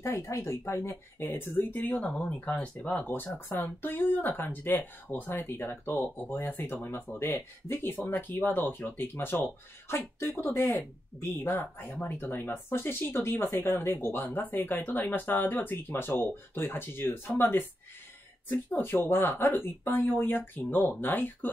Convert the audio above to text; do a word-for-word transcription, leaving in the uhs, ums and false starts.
痛い痛いといっぱいね、えー、続いているようなものに関しては、五尺散というような感じで押さえていただくと覚えやすいと思いますので、ぜひそんなキーワードを拾っていきましょう。はい。ということで、B は誤りとなります。そして C と D は正解なのでごばんが正解となりました。では次行きましょう。問いはちじゅうさんばんです。次の表は、ある一般用医薬品の内服